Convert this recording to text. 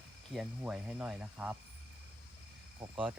เขียนหวยให้หน่อยนะครับ ผมก็